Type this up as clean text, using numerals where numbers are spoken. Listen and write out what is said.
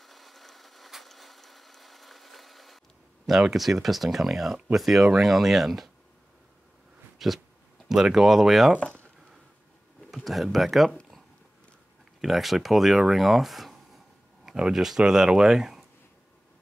Now we can see the piston coming out with the O-ring on the end. Just let it go all the way out. Put the head back up. You can actually pull the O-ring off. I would just throw that away.